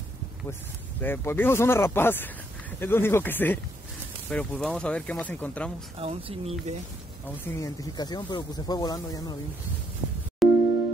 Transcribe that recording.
Pues vimos una rapaz, es lo único que sé. Pero pues vamos a ver qué más encontramos. Aún sin ID. Aún sin identificación, pero pues se fue volando, ya no lo vimos.